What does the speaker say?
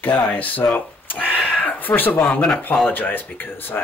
Guys, so first of all, I'm going to apologize because